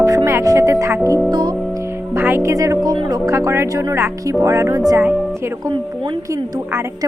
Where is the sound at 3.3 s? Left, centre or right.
Right.